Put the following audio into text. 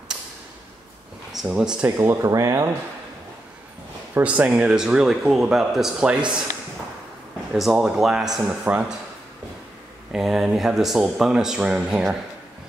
So let's take a look around. First thing that is really cool about this place is all the glass in the front. And you have this little bonus room here.